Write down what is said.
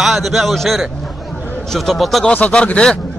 عقد بيع وشراء. شفت البلطجه وصل درجه إيه؟